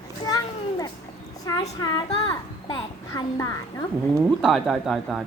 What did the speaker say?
เครื่องแบบช้าๆก็8,000 บาทเนาะ โอ้โหตายตายตายตาย